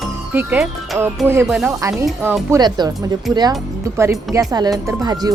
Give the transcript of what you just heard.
ठीक आहे, पोहे बनव आणि पुऱ्या तळ, म्हणजे पुऱ्या दुपारी गॅस आल्यानंतर भाजी.